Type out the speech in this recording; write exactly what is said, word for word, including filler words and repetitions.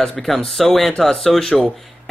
Has become so antisocial.